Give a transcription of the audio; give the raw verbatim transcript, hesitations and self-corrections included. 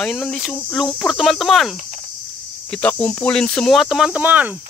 Mainan di lumpur teman-teman. Kita kumpulin semua teman-teman.